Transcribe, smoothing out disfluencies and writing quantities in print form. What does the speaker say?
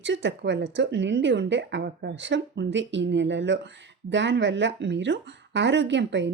తక్కువలతో నిండి ఉండే అవకాశం ఉంది ఈ నెలలో. దానివల్ల మీరు ఆరోగ్యంపై.